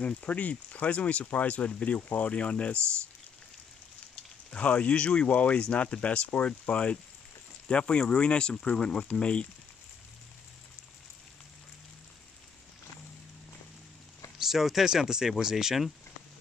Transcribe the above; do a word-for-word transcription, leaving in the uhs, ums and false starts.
Been pretty pleasantly surprised with the video quality on this. Uh, usually Huawei is not the best for it, but definitely a really nice improvement with the Mate. So testing out the stabilization.